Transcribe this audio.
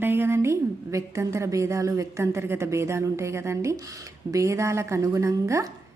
ఉంటాయి కదండి, వ్యక్తంతర భేదాలు, వ్యక్తంతర్గత భేదాలు ఉంటాయి కదండి. భేదాలకు అనుగుణంగా.